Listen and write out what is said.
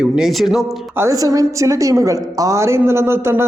ഉന്നയിച്ചിരുന്നു. അതേസമയം ചില ടീമുകൾ ആരെയും നിലനിർത്തേണ്ട.